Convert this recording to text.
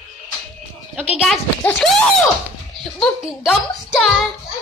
Okay, guys, let's go! Fucking dumpster.